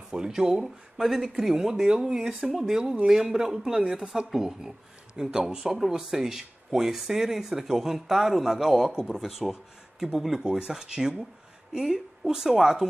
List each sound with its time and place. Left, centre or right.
0.1 s speech: centre